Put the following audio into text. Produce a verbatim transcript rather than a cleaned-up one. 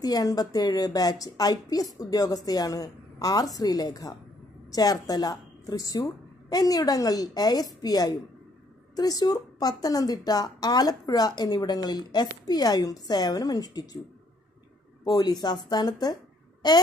എൺപത്തേഴ് batch I P S ഉദ്യോഗസ്ഥയാണ് R Sreelekha. Cherthala, Thrissur എന്നിവിടങ്ങളിൽ A S പിയായും Thrissur, Pathanamthitta, Alappuzha എന്നിവിടങ്ങളിൽ S പിയായും സേവനമനുഷ്ഠിച്ചു. പോലീസ് ആസ്ഥാനത്ത്.